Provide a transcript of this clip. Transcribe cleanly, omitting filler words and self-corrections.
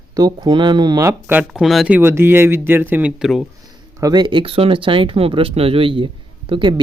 તો ખૂણાનું માપ કાટખૂણાથી વધી જાય, વિદ્યાર્થી મિત્રો. હવે 160મો પ્રશ્ન જોઈએ તો કે.